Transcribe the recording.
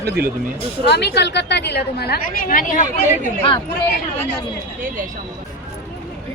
कुठलं दिलं तुम्ही? आम्ही कलकत्ता दिला तुम्हाला आणि हा पुणे, हा पुणे.